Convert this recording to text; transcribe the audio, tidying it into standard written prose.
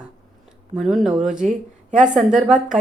म्हणून नौरोजी या संदर्भात काही.